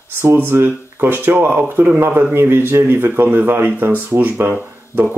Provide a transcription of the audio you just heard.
Słudzy Kościoła, o którym nawet nie wiedzieli, wykonywali tę służbę.